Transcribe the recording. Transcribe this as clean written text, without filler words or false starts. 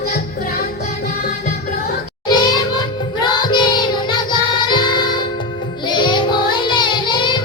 ప్రాంగణాన మ్రోగేను నగారా. లేవోయ్ లే.